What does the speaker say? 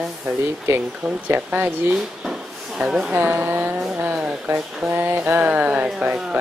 予你健康食百二，好不好？啊，乖乖啊，乖乖。